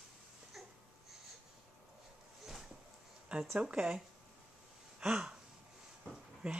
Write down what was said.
That's okay.